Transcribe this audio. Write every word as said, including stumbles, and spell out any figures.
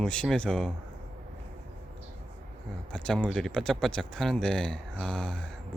너무 심해서 그 밭작물들이 바짝바짝 타는데, 아.